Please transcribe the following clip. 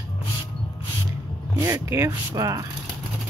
Here, gift ba.